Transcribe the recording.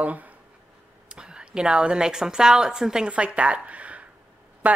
You know, to make some salads and things like that. But